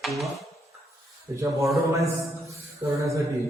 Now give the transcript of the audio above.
किंवा त्याच्या border lines करण्यासाठी.